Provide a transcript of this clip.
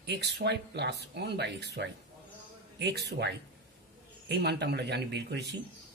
X y plus one by x y, x y এই মানটা আমরা জানি, বের করেছি।